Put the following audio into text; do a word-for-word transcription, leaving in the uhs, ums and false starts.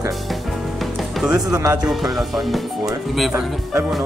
Okay. So this is the magical card I was talking about before. You may have heard of it. Everyone knows.